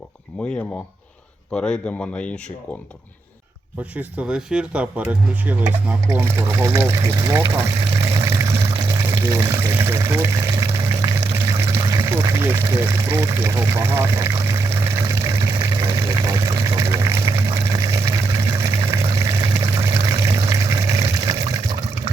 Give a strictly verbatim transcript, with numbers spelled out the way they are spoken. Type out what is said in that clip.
Миємо, перейдемо на інший контур. Почистили фільтр, переключились на контур головки блока. Подивимося, що тут. Тут є теж бруд, його багато. Я вже бачу проблему.